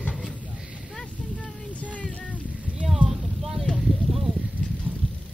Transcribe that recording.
First I'm going to.